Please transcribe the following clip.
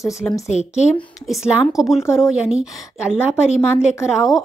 वसल्लम से कि इस्लाम कबूल करो, यानी अल्लाह पर ईमान लेकर आओ।